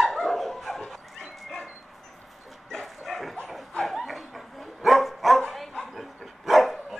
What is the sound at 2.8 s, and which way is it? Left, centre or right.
Bow-wow, centre.